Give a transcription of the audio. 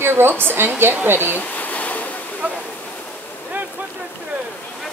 Your ropes and get ready.